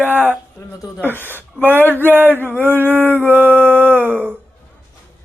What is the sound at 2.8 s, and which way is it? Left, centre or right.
Groan, right.